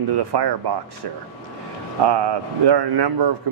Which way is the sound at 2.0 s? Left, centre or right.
Right.